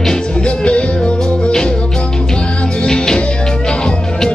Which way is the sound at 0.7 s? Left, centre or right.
Left.